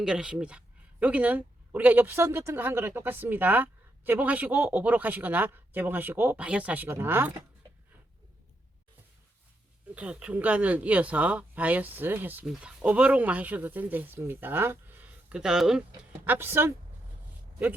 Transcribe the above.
연결하십니다. 여기는 우리가 옆선 같은 거 한 거랑 똑같습니다. 재봉하시고 오버록 하시거나 재봉하시고 바이어스 하시거나. 자, 중간을 이어서 바이어스 했습니다. 오버록만 하셔도 된다 했습니다. 그 다음 앞선 여기.